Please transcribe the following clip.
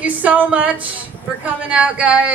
You so much for coming out, guys.